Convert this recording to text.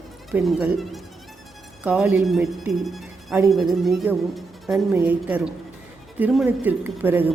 பெண்கள் காலில் மெட்டி அணிவது மிகவும் நன்மையை தரும். திருமணத்திற்கு பிறகு.